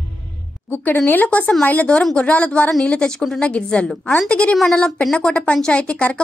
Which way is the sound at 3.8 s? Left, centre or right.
Centre.